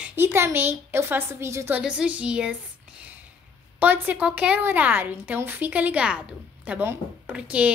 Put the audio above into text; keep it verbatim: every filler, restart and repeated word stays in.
E também eu faço vídeo todos os dias. Pode ser qualquer horário, então fica ligado, tá bom? Porque